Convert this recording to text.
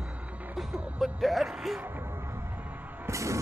Oh, but Daddy.